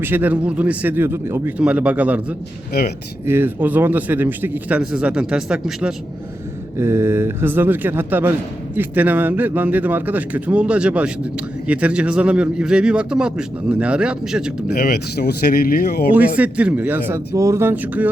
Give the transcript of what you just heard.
Bir şeylerin vurduğunu hissediyordun. O büyük ihtimalle bagalardı. Evet. O zaman da söylemiştik. İki tanesini zaten ters takmışlar. Hızlanırken hatta ben ilk denememde lan dedim arkadaş kötü mü oldu acaba şimdi yeterince hızlanamıyorum. İbreye bir baktım 60. Lan ne araya 60'a çıktım dedim. Evet, işte o seriliği orada. O hissettirmiyor. Yani Evet. doğrudan çıkıyor.